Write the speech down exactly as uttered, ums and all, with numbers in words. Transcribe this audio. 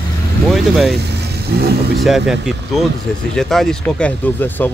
Muito bem. Observem aqui todos esses detalhes. Qualquer dúvida é só